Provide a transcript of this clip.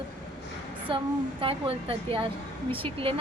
सम काय बोलतात यार, मी शिकले.